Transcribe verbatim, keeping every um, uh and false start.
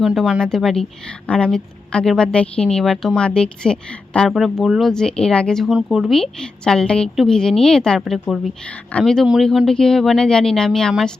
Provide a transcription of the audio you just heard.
ঘন্ট বানাতে পারি। আর আমি আগেরবার দেখিনি, এবার তো মা দেখছে। তারপরে বললো যে এর আগে যখন করবি চালটাকে একটু ভেজে নিয়ে তারপরে করবি। আমি তো মুড়িঘণ্ট কীভাবে বানাই জানি না, আমি আমার।